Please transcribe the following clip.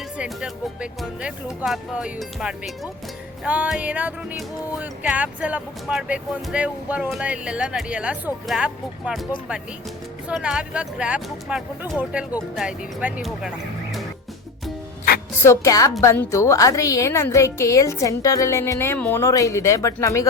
ಸೆಂಟರ್ಗೆ ಹೋಗ್ಬೇಕು ಅಂದರೆ Klook app use ಮಾಡಬೇಕು. ಏನಾದರೂ ನೀವು ಕ್ಯಾಬ್ಸ್ ಎಲ್ಲ ಬುಕ್ ಮಾಡಬೇಕು ಅಂದರೆ ಊಬರ್, ಓಲಾ ಇಲ್ಲೆಲ್ಲ ನಡೆಯಲ್ಲ. So grab book ಮಾಡ್ಕೊಂಡು ಬನ್ನಿ. ಸೊ ನಾವಿವಾಗ ಗ್ರ್ಯಾಬ್ ಬುಕ್ ಮಾಡಿಕೊಂಡು ಹೋಟೆಲ್ಗೆ ಹೋಗ್ತಾ ಇದ್ದೀವಿ. ಬನ್ನಿ, ಹೋಗೋಣ. ಸೊ ಕ್ಯಾಬ್ ಬಂತು. ಆದರೆ ಏನಂದರೆ ಕೆಎಲ್ ಸೆಂಟರಲ್ಲೇನೆ ಮೋನೋ ರೈಲ್ ಇದೆ, ಬಟ್ ನಮಗೆ.